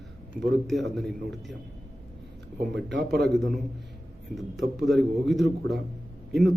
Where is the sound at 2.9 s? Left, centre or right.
Right.